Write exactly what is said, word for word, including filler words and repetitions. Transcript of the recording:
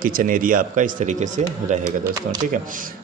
Kitchen area आपका इस तरीके से रहेगा दोस्तों, ठीक है।